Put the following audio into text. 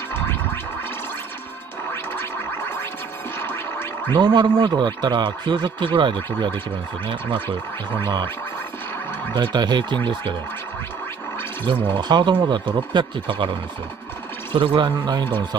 ノーマルモードだったら90機ぐらいでクリアできるんですよね。うまく、まあ、だいたい平均ですけど。でも、ハードモードだと600機かかるんですよ。それぐらいの難易度の差。